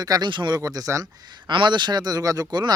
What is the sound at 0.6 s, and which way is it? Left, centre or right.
Speech, right.